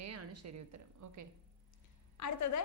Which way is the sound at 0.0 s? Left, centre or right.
Right.